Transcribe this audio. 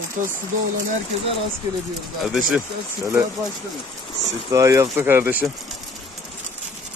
Oltası suda olan herkese rastgele diyoruz Kardeşim, arkadaşlar. Siftah başladı. Siftahı yaptı kardeşim.